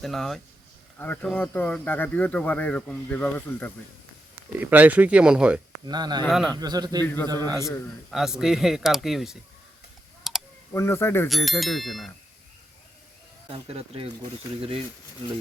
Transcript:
না হয়। আর এক সময় তো ডাকাতি হতে পারে এরকম যেভাবে চলতেছে। প্রায়শই কি এমন হয়? না না। না, না। 20 বছর। আজকেই কালকেই হয়েছে। অন্য সাইডে হয়েছে, এই সাইডে হয়েছে না। কালকে রাত্রে গরু চুরি করে লই।